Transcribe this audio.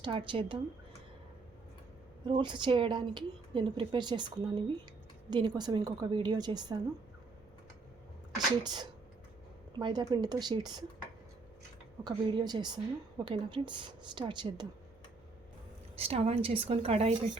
Start చేద్దాం. Roles చేయడానికి నేను ప్రిపేర్ చేసుకున్నాను ఇవి. దీనికోసం ఇంకొక వీడియో చేస్తాను. షీట్స్, మైదా పిండితో షీట్స్ ఒక వీడియో చేస్తాను. ఓకేనా ఫ్రెండ్స్, స్టార్ట్ చేద్దాం. స్టవ్ ఆన్ చేసుకొని కడాయి పెట్టు.